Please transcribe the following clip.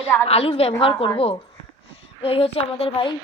আলুর ব্যবহার করব। তো এই হচ্ছে আমাদের ভাই।